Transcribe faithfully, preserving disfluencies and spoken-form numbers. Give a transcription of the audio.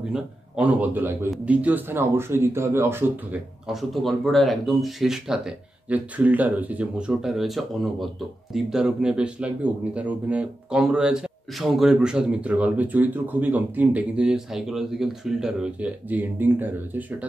অভিনয় অনবদ্য লাগবে। দ্বিতীয় স্থানে অবশ্যই দিতে হবে অশ্বত্থকে। অশ্বত্থ গল্পটার একদম শেষটাতে যে থ্রিলটা রয়েছে, যে মোচড়টা রয়েছে, অনবদ্য। দীপদার অভিনয় বেশ লাগবে, অগ্নিতার অভিনয় কম রয়েছে। শঙ্করী প্রসাদ মিত্রের গল্পের চরিত্র খুবই কম, তিনটে, কিন্তু যে সাইকোলজিক্যাল থ্রিলটা রয়েছে, যে এন্ডিংটা রয়েছে, সেটা।